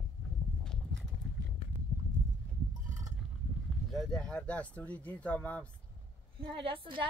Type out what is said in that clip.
ده هر دستوری دین تا من. نه، دست درد.